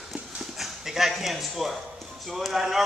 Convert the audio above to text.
The guy can't score. So what I normally